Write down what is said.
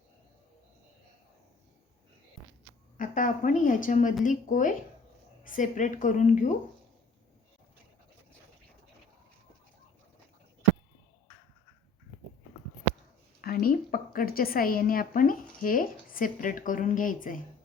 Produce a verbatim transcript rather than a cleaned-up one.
आता आपण ह्याच्यामधली कोय सेपरेट करून घेऊ. आणि पक्कडच्या साहाय्याने आपण हे सेपरेट करून घ्यायचं आहे.